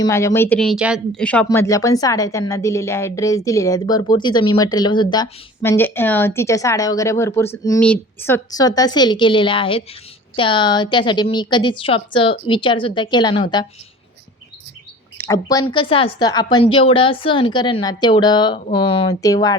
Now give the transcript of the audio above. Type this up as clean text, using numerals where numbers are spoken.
माझ्या मैत्रिणीच्या शॉपमधल्या पण साड्या त्यांना दिलेल्या आहेत, ड्रेस दिलेले आहेत. भरपूर तिचं मी मटेरियलसुद्धा म्हणजे तिच्या साड्या वगैरे भरपूर मी स्वतः सेल केलेल्या आहेत. त्यासाठी मी कधीच शॉपचं विचारसुद्धा केला नव्हता. पण कसं असतं, आपण जेवढं सहन करेन ना तेवढं ते.